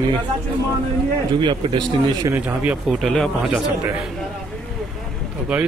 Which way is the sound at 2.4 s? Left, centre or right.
Right.